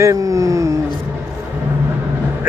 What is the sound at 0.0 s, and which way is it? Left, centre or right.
Speech, right.